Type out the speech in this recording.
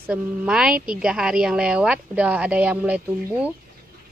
Semai 3 hari yang lewat udah ada yang mulai tumbuh.